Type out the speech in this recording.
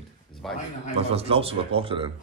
Ist weich. Was glaubst du, was braucht er denn?